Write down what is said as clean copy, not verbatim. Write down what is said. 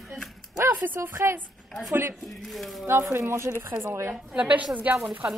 Ouais, on fait ça aux fraises. Non, faut les manger les fraises en vrai. La pêche, ça se garde, on les fera.